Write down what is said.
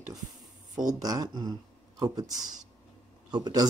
To fold that and hope it does.